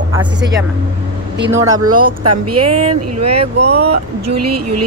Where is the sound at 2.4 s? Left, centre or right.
Right.